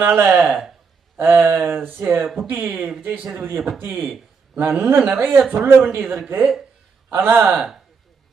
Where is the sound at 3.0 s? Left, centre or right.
Right.